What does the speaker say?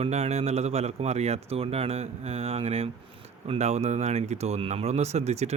കൊണ്ടാണ് എന്നുള്ളത് പലർക്കും അറിയാത്തത് കൊണ്ടാണ് അങ്ങനെ ഉണ്ടാവുന്നതെന്നാണ് എനിക്ക് തോന്നുന്നത്. നമ്മളൊന്ന് ശ്രദ്ധിച്ചിട്ട്.